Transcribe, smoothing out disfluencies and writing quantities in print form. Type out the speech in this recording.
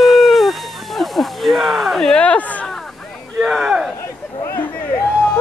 Yeah! Yes! Yeah!